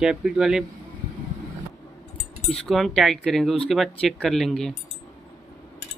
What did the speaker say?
Tappet वाले इसको हम टाइट करेंगे, उसके बाद चेक कर लेंगे।